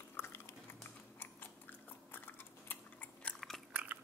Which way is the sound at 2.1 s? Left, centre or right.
Left.